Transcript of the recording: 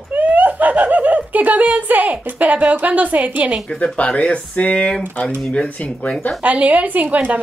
¡Que comience! Espera, pero ¿cuándo se detiene? ¿Qué te parece al nivel 50? Al nivel 50,